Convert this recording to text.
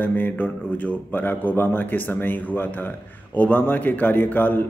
में जो Barack Obama के समय ही हुआ था। ओबामा के कार्यकाल।